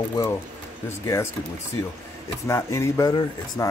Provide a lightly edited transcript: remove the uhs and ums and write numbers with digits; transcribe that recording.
Well this gasket would seal. It's not any better, it's not.